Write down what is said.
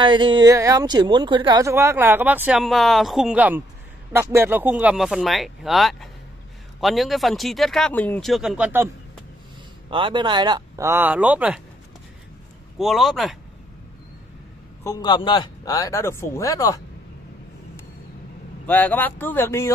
Này thì em chỉ muốn khuyến cáo cho các bác là các bác xem khung gầm, đặc biệt là khung gầm và phần máy. Đấy. Còn những cái phần chi tiết khác mình chưa cần quan tâm. Đấy, bên này đó, lốp này, cua lốp này, khung gầm đây, đấy, đã được phủ hết rồi. Về các bác cứ việc đi.